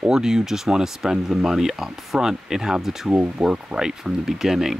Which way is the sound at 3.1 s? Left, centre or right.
Right.